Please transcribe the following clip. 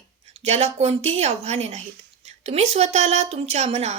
ज्याला कोणतीही आव्हाने नाहीत. तुम्ही स्वतःला तुमच्या मनात.